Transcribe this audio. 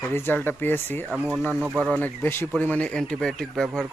রেজাল্টটা পেয়েছি। আমি অন্যান্যবার অনেক বেশি পরিমাণে অ্যান্টিবায়োটিক ব্যবহার।